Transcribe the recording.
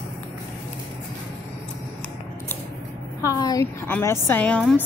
Hi, I'm at Sam's.